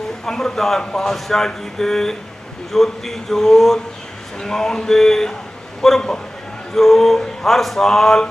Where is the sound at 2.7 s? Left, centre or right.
Centre.